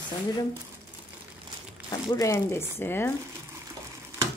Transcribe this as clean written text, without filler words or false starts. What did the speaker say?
Sanırım. Ha, bu rendesi.